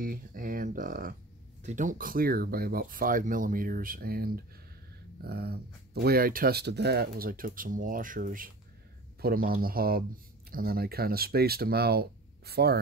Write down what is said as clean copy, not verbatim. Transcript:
And they don't clear by about 5 millimeters. And the way I tested that was I took some washers, put them on the hub, and then I kind of spaced them out far.